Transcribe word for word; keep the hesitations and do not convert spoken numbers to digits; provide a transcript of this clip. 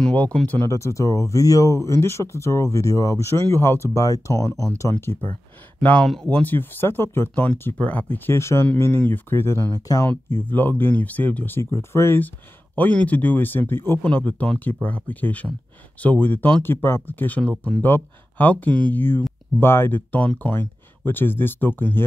And welcome to another tutorial video. In this short tutorial video, I'll be showing you how to buy Ton on Tonkeeper. Now, once you've set up your Tonkeeper application, meaning you've created an account, you've logged in, you've saved your secret phrase, all you need to do is simply open up the Tonkeeper application. So with the Tonkeeper application opened up, how can you buy the Toncoin, which is this token here?